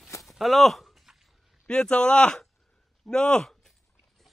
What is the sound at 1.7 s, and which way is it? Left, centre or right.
Speech, centre.